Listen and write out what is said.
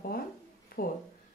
4.